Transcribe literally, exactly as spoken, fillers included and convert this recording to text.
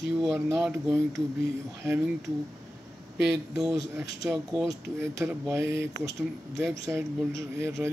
You are not going to be having to pay those extra costs to either buy a custom website builder, a.